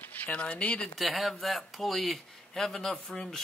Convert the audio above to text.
And I needed to have that pulley have enough room.